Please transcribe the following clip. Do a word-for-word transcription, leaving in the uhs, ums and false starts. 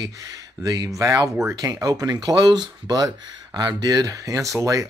The valve where it can't open and close, but I did insulate.